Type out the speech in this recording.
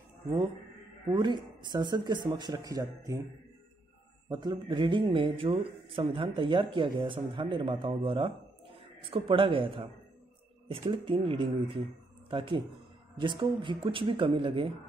वो पूरी संसद के समक्ष रखी जाती थी। मतलब रीडिंग में जो संविधान तैयार किया गया संविधान निर्माताओं द्वारा, उसको पढ़ा गया था। इसके लिए 3 रीडिंग हुई थी ताकि जिसको भी कुछ भी कमी लगे।